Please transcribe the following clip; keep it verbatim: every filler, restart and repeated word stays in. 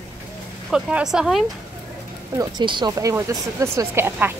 Got carrots at home? I'm not too sure, but anyway, this, this let's get a packet.